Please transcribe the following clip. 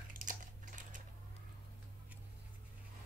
(no speech)